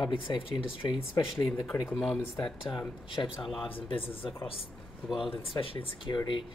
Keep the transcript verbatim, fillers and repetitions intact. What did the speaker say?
Public safety industry, especially in the critical moments that um, shapes our lives and businesses across the world, and especially in security.